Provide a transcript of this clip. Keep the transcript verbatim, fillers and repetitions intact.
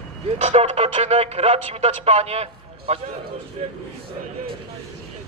Wieczny odpoczynek racz im dać, Panie. A